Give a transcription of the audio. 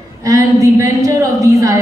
And the mentor of these.